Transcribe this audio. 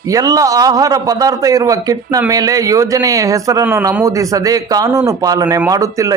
ಎಲ್ಲ ಆಹಾರ ಪದಾರ್ಥ ಇರುವ ಕಿಟ್ನ ಮೇಲೆ ಯೋಜನೆಯ ಹೆಸರನ್ನು ನಮೂದಿಸದೆ ಕಾನೂನು ಪಾಲನೆ ಮಾಡುತ್ತಿಲ್ಲ.